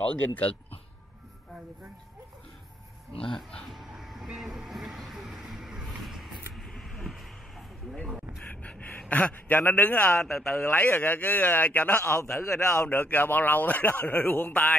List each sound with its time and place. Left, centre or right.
0.0 s a man's voice: left
3.3 s speech: centre
3.7 s vehicle: centre
8.5 s gasp: left
9.6 s a man's voice: left
12.4 s a man's voice: left
12.8 s speech: left